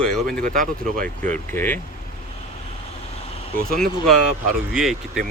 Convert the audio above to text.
에어밴드가 따로 들어가 있고요. 이렇게 그리고 썬루프가 바로 위에 있기 때문에.